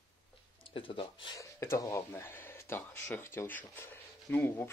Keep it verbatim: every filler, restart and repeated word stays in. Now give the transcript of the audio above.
Это да, это главное. Так, что я хотел еще? Ну, в общем.